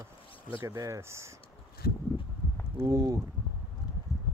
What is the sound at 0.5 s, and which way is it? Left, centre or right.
Speech, right.